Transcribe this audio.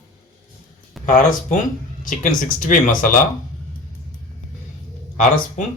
அரை spoon chicken 65 masala, அரை spoon.